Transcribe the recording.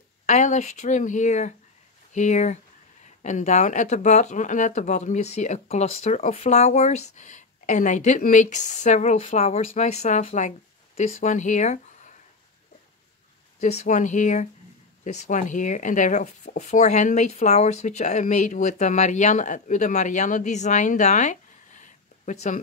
Eyelash trim here, here, and down at the bottom. And at the bottom you see a cluster of flowers. And I did make several flowers myself, like this one here, this one here, this one here. And there are four handmade flowers which I made with the Marianne design die, with some